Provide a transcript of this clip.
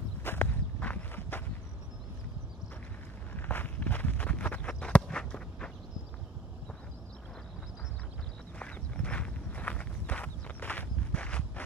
(no speech)